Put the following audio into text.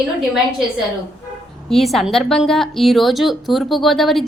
Demand చేశారు. ఈ సందర్భంగా ఈరోజు తూర్పుగోదావరి.